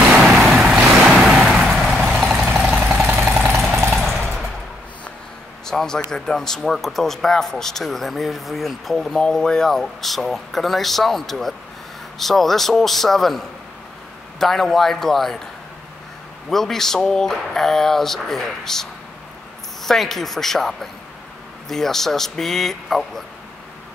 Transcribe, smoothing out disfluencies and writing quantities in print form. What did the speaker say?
Sounds like they've done some work with those baffles too. They may have even pulled them all the way out, so got a nice sound to it. So this 07 Dyna Wide Glide will be sold as is. Thank you for shopping the SSB Outlet.